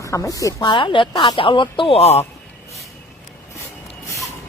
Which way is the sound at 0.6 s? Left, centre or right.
Left.